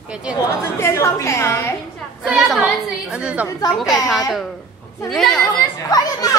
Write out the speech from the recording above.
给建中，建中给，所以要赶快吃一吃。那是什么？我给他的。里面有。快点拿。